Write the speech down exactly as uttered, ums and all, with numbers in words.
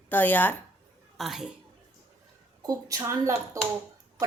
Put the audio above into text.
तयार आहे. खूप छान लागतो.